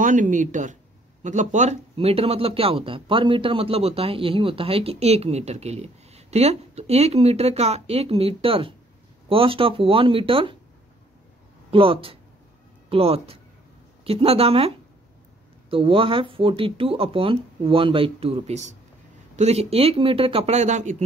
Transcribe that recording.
1 metre मतलब पर metre मतलब क्या होता है, पर मीटर मतलब होता है यही होता है कि 1 मीटर के लिए, ठीक है। तो 1 मीटर का 1 metre cost of 1 metre cloth कितना दाम है, तो वह है 42 upon 1/2 rupees. तो देखिए 1 मीटर कपड़ा का दाम इतना।